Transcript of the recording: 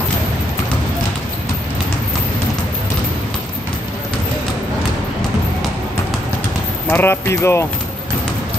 Más rápido.